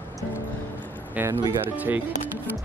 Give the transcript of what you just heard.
And we gotta take